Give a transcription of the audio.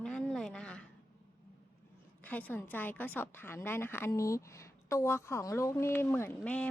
นั่นเลยนะคะ ใครสนใจก็สอบถามได้นะคะ อันนี้ตัวของลูกนี่เหมือนแม่